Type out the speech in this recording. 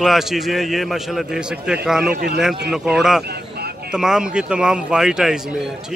Class चीज़ें हैं ये माशाल्लाह देख सकते हैं। कानों की लेंथ, नकौड़ा, तमाम की तमाम वाइट आइज़ में है, ठीक।